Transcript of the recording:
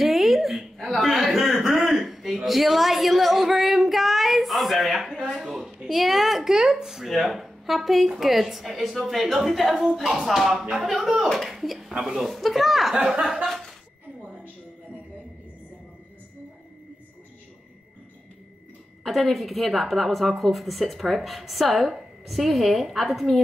Dean? Hello. Do you like your little room, guys? I'm very happy. Good. Yeah, good? Yeah. Happy? Good. It is lovely. Lovely bit of wallpaper. Have a little look. Yeah. Have a look. Look at that. Anyone unsure where they're going, please assemble on the first floor and will be escorted shortly. I don't know if you could hear that, but that was our call for the Sitzprobe. So, see you here at the Dominion.